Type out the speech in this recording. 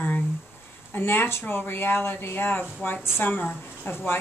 A natural reality of white summer, of white.